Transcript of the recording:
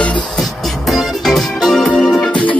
(no speech)